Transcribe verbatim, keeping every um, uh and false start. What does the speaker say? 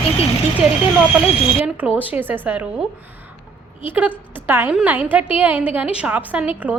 ఇంక ఇది జరిగే లోపలే జూడియోని క్లోజ్ చేసేసారు. ఇక్కడ time nine thirty అయింది కానీ షాప్స్ అన్నీ క్లోజ్.